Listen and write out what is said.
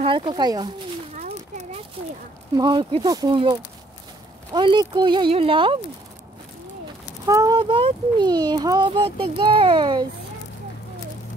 Mahal ko kayo. Mahal kita, kuya. Mahal kita, kuya. Only kuya you love? Yes. How about me? How about the girls?